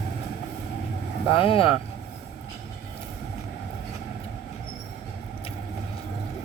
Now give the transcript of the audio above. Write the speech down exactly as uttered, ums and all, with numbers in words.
Banana.